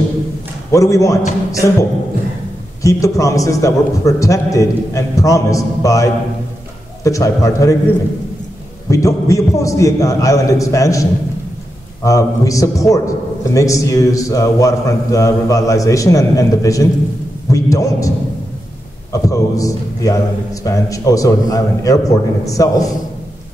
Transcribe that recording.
What do we want? Simple. Keep the promises that were protected and promised by the tripartite agreement. We oppose the island expansion. We support the mixed-use waterfront revitalization and the vision. We don't oppose the island expansion, oh, sorry, the island airport in itself.